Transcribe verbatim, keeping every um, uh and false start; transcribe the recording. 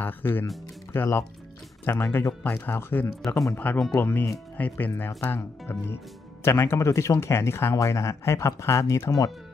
คืนเพื่อล็อก จากนั้นก็ยกปลายเท้าขึ้น แล้วก็หมุน part วงกลมนี่ให้เป็นแนวตั้งแบบนี้ จากนั้นก็มาดูที่ช่วงแขนที่ค้างไว้นะฮะ ให้พับ part นี้ทั้งหมด